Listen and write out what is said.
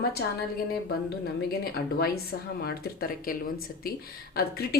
ನಮ್ಮ ಚಾನಲ್ಗೆ ಬಂದು ನಮಗೇನೆ ಅಡ್ವೈಸ್ ಸಹ ಮಾಡ್ತಿರ್ತಾರೆ ಕೆಲವೊಂದು ಸತಿ. ಅದು.